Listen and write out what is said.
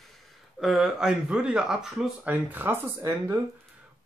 Ein würdiger Abschluss, ein krasses Ende.